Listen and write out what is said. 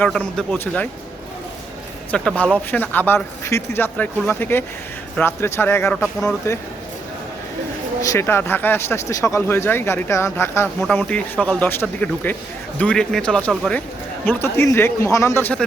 11টার মধ্যে পৌঁছে যায়। তো একটা ভালো অপশন। আবার ফিরতি যাত্রায় খুলনা থেকে রাত্রে ছাড়ে 11টা 15-তে, সেটা ঢাকায় আসতে আসতে সকাল হয়ে যায়। গাড়িটা ঢাকা মোটামুটি সকাল 10টার দিকে ঢুকে, দুই রেক নিয়ে চলাচল করে, মূলত তিন রেক, মহানন্দার সাথে।